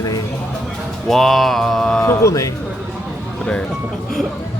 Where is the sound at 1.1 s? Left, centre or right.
Centre.